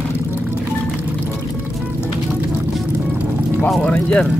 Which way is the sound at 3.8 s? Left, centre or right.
Centre.